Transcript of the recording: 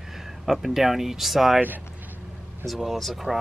Up and down each side, as well as across.